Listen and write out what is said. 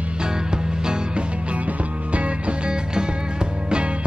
(no speech)